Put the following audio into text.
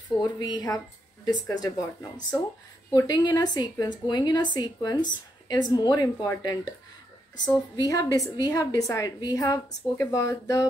Four we have discussed about now. So putting in a sequence, going in a sequence is more important. So we have spoke about the